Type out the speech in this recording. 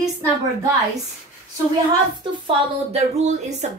This number, guys, so we have to follow the rule in